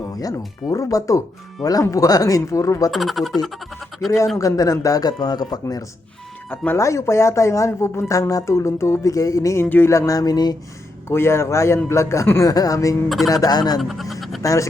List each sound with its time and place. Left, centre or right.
0.1 s music: left
0.7 s speech: left
2.9 s speech: centre
4.4 s speech: left
6.7 s speech: left
9.6 s speech: left
10.1 s speech: left
11.1 s speech: left
12.5 s speech: left
13.1 s speech: centre
13.3 s speech: left
13.7 s speech: centre
14.4 s speech: left